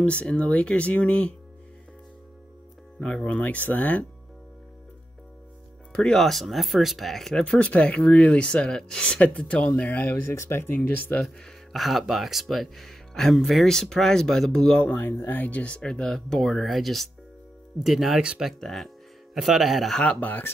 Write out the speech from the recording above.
In the Lakers uni. I know everyone likes that. Pretty awesome. That first pack. That first pack really set the tone there. I was expecting just a hot box, but I'm very surprised by the blue outline. Or the border. I just did not expect that. I thought I had a hot box.